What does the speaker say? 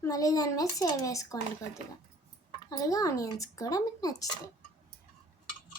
మళ్ళీ దాని మీద సేవ్ వేసుకోండి కొద్దిగా. అలాగే ఆనియన్స్ కూడా మీకు నచ్చితే.